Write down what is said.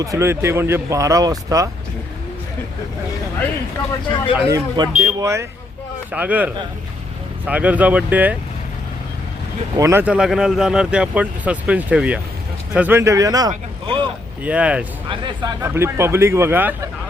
पोचलोय ते म्हणजे 12 वाजता आणि बड्डे बॉय सागर, सागरचा बड्डे आहे. कोणाच्या लग्नाला जाणार ते आपण सस्पेन्स ठेवूया, सस्पेन्स ठेवूया ना. येस. आपली पब्लिक बघा.